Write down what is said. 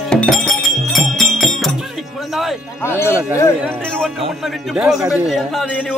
குழந்தாய், இரண்டில் ஒன்று உன்னை விட்டு போகும் என்று எண்ணாதே.